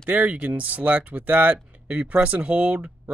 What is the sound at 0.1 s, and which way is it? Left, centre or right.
Speech, right.